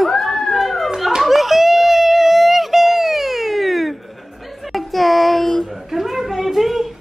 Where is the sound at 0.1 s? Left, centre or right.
Centre.